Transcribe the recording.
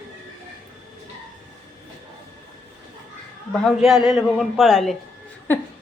भाऊजी आलेले बघून पळाले.